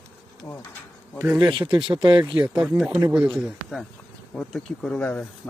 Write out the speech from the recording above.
О, от Лишити все так, як є, так муху не буде туди. Так. От такі королеви.